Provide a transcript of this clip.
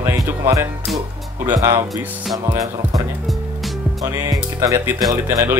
Warna hijau kemarin tuh udah habis sama Land Rovernya. Oh, ini kita lihat detail-detailnya dulu.